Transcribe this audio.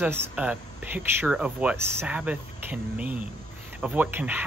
Us a picture of what Sabbath can mean, of what can